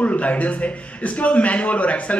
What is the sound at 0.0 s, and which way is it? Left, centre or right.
A man's voice, left.